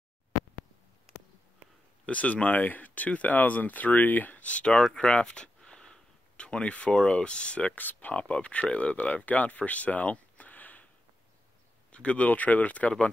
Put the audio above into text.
This is my 2003 Starcraft 2406 pop-up trailer that I've got for sale. It's a good little trailer. It's got a bunch